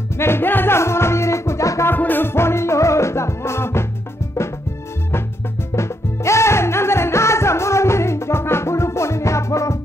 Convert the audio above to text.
Meri jina zamono biri kujaka kulu foni yo zamono. Nandere na zamono biri joka kulu foni ni apollo.